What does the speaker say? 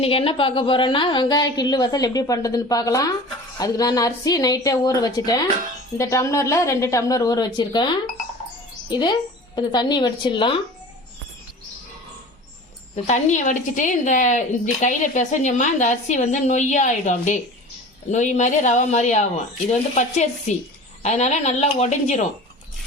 இன்றைக்கி என்ன பார்க்க போகிறோன்னா, வெங்காய கிள்ளு வத்தல் எப்படி பண்ணுறதுன்னு பார்க்கலாம். அதுக்கு நான் அரிசி நைட்டே ஊற வச்சுட்டேன். இந்த டம்ளரில் 2 டம்ளர் ஊற வச்சுருக்கேன். இது இந்த தண்ணியை வடிச்சிடலாம். இந்த தண்ணியை வடிச்சிட்டு இப்படி கையில் பிசைஞ்சோமா இந்த அரிசி வந்து நொய்யாக ஆகிடும். அப்படியே நொய் மாதிரி ரவை மாதிரி ஆகும். இது வந்து பச்சை அரிசி, அதனால் நல்லா உடஞ்சிரும்.